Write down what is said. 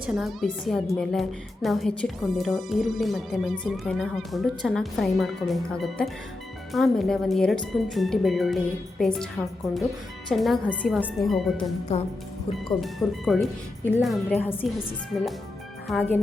ಚೆನ್ನಾಗಿ ಬಿಸಿ ಆದಮೇಲೆ ನಾವು ಹೆಚ್ಚಿಟ್ಕೊಂಡಿರೋ ಈರುಳ್ಳಿ ಮತ್ತು ಮೆಣಸಿನ್ಕಾಯಿನ ಹಾಕ್ಕೊಂಡು ಚೆನ್ನಾಗಿ ಫ್ರೈ ಮಾಡ್ಕೋಬೇಕಾಗುತ್ತೆ. ಆಮೇಲೆ ಒಂದು 2 ಸ್ಪೂನ್ ಶುಂಠಿ ಬೆಳ್ಳುಳ್ಳಿ ಪೇಸ್ಟ್ ಹಾಕ್ಕೊಂಡು ಚೆನ್ನಾಗಿ ಹಸಿ ವಾಸನೆ ಹೋಗೋ ತನಕ ಹುರ್ಕೊಳ್ಳಿ. ಇಲ್ಲ ಅಂದರೆ ಹಸಿ ಹಸಿ ಸ್ಮೆಲ್ ಹಾಗೇ.